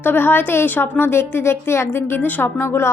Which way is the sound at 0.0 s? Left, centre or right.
Left.